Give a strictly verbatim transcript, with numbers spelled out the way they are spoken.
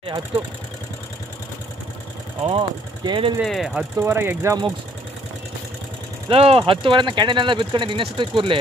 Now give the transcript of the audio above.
ಹತ್ತು. ಹ್ಞೂ ಕೇಳಿಲ್ಲಿ, ಹತ್ತುವರೆಗೆ ಎಕ್ಸಾಮ್ ಮುಗಿಸ್. ಲೋ, ಹತ್ತುವರೆನ ಕ್ಯಾಂಟೀನೆಲ್ಲ ಬಿತ್ಕೊಂಡಿದ್ದು ಇನ್ನೆಷ್ಟೊತ್ತಿಗೆ ಕೂರ್ಲಿ.